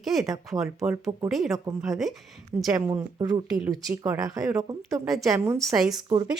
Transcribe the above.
দেখো অল্প অল্প করে এরকমভাবে যেমন রুটি লুচি করা হয় ওরকম তোমরা যেমন সাইজ করবে।